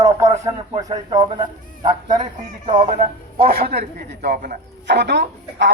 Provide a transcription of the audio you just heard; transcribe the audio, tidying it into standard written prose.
অপারেশনের পয়সা দিতে হবে না, ডাক্তারের ফি দিতে হবে না, ওষুধের ফি দিতে হবে না, শুধু।